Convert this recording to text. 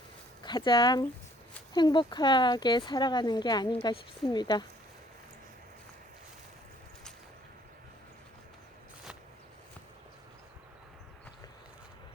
가장 행복하게 살아가는 게 아닌가 싶습니다.